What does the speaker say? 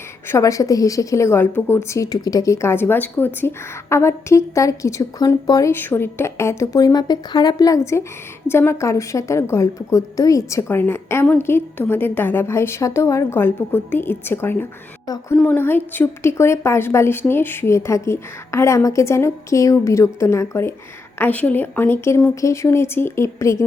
সবার সাথে হেসে খেলে গল্প করছি, টুকিটাকি কাজবাজ করছি, আবার ঠিক তার কিছুক্ষণ পরে শরীরটা এত পরিমাপে খারাপ লাগছে যে আমার কারোর সাথে আর গল্প করতেও ইচ্ছে করে না, এমনকি তোমাদের দাদা ভাইয়ের সাথেও আর গল্প করতে ইচ্ছে করে না। তখন মনে হয় চুপটি করে পাশ বালিশ নিয়ে শুয়ে থাকি, আর আমাকে যেন কেউ বিরক্ত না করে। আসলে অনেকের মুখেই শুনেছি এই।